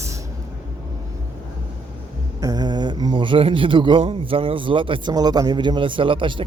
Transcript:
Może niedługo zamiast latać samolotami będziemy latać.